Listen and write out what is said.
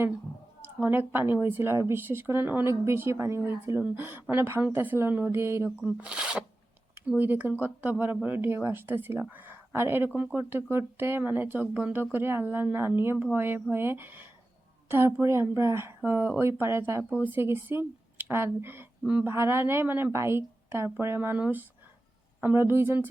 অনেক পানি হয়েছিল, আর বিশ্বাস করেন অনেক বেশি পানি হয়েছিল, মানে ভাঙতেছিল নদী এইরকম। ওই দেখেন কত বড় বড় ঢেউ আসতেছিল। আর এরকম করতে করতে মানে চোখ বন্ধ করে আল্লাহর নাম নিয়ে ভয়ে ভয়ে তারপরে আমরা ওই পাড়ে পৌঁছে গেছি। আর ভাড়া নেয় মানে বাইক, তারপরে মানুষ, আমরা দুইজন।